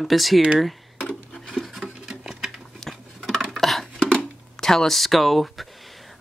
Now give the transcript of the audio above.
Is here. Telescope.